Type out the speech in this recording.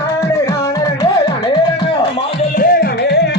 நானே நானே. மாதலே.